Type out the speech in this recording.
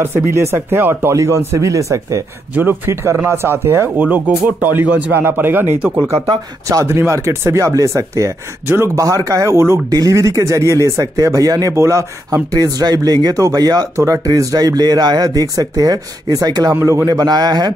से भी ले सकते हैं और टॉलीगंज से भी ले सकते हैं। जो लोग फिट करना चाहते हैं वो लोगों को टॉलीगंज में आना पड़ेगा, नहीं तो कोलकाता चांदनी मार्केट से भी आप ले सकते हैं। जो लोग बाहर का है वो लोग डिलीवरी के जरिए ले सकते हैं। भैया ने बोला हम टेस्ट ड्राइव लेंगे, तो भैया थोड़ा टेस्ट ड्राइव ले रहा है, देख सकते हैं। ये साइकिल हम लोगों ने बनाया है।